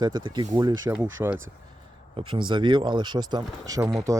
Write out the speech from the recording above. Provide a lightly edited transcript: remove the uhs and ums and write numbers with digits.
Такі гулі, що я був в шоці. В общем, завів, але щось там ще в моторі.